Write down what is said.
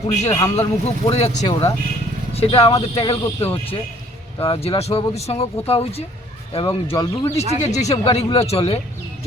পুলিশের হামলার মুখেও পড়ে যাচ্ছে ওরা, সেটা আমাদের ট্যাকেল করতে হচ্ছে। তা জেলা সভাপতির সঙ্গে কথা হয়েছে এবং জলপাইগুড়ি ডিস্ট্রিক্টের যেসব গাড়িগুলো চলে।